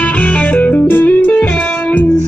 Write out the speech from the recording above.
(no speech)